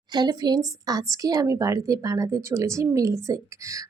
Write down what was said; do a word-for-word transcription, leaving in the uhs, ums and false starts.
Hello friends, আজকে আমি বাড়িতে বানাতে চলেছি মিল্কশেক।